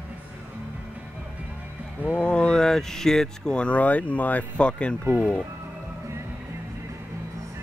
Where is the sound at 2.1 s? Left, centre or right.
Centre.